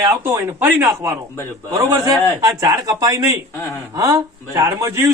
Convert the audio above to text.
આવતો હોય એને પરી નાખવાનો. બરોબર છે. આ ઝાડ કપાય નહીં. હા, હા. હા, ઝાડમાં જીવ.